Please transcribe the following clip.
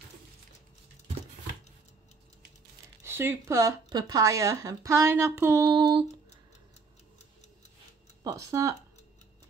Super papaya and pineapple. What's that?